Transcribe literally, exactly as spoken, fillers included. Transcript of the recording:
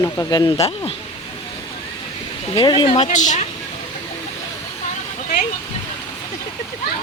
Ano kaganda. Very much. Okay?